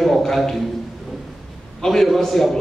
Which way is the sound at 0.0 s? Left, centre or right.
Centre.